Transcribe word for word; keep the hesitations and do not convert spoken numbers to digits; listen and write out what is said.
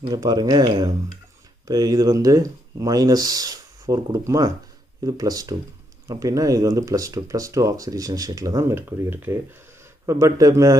இங்கே பாருங்கள் இப்போ இது வந்து மைனஸ் ஃபோர் கொடுக்குமா இது ப்ளஸ் டூ அப்படின்னா இது வந்து plus two plus two oxidation ஸ்டேட்டில் தான் மெர்க்குரி இருக்குது பட்.